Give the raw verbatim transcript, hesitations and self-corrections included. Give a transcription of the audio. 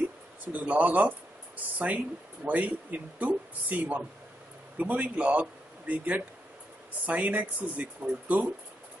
So it is log of sin y into C one. Removing log, we get sin x is equal to